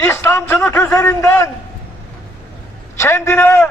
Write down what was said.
İslamcılık üzerinden kendine.